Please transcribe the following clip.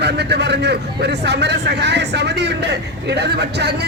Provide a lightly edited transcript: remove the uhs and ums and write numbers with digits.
വന്നിട്ട് പറഞ്ഞു, ഒരു സമര സഹായ സമിതിയുണ്ട്, ഇടതുപക്ഷം.